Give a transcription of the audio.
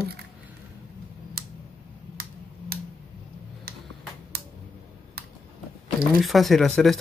Es muy fácil hacer esto.